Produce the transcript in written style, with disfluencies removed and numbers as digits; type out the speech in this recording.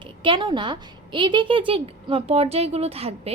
কেননা এইদিকে যে পর্যায়গুলো থাকবে।